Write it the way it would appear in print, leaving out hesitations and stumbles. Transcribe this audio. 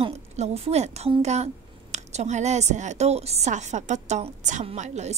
同老夫人通姦，仲係呢成日都殺伐不當，沉迷女。